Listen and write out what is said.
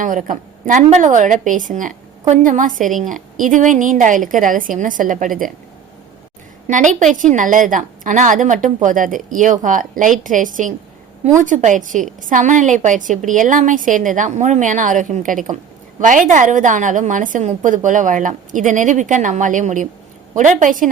உறக்கம். நண்பர்களோட பேசுங்க, கொஞ்சமாக சரிங்க. இதுவே நீண்ட ஆயுளுக்கு ரகசியம்னு சொல்லப்படுது. நடைப்பயிற்சி நல்லதுதான், ஆனால் அது மட்டும் போதாது. யோகா, லைட் ஸ்ட்ரெச்சிங், மூச்சு பயிற்சி, சமநிலை பயிற்சி இப்படி எல்லாமே சேர்ந்து தான் முழுமையான ஆரோக்கியம் கிடைக்கும். வயது 60 ஆனாலும் மனசு 30 போல வாழலாம். இதை நிரூபிக்க நம்மாலே முடியும். உடற்பயிற்சி.